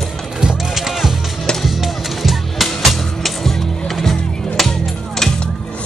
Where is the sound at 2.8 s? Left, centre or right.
Centre.